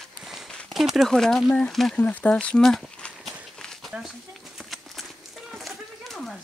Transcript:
Και προχωράμε μέχρι να φτάσουμε.